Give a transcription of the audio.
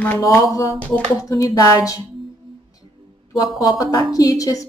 Uma nova oportunidade. Tua copa tá aqui te